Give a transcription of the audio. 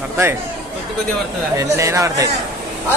పడతాయి, ఎన్నైనా పడతాయి.